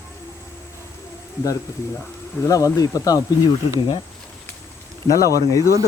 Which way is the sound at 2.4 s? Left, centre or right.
Left.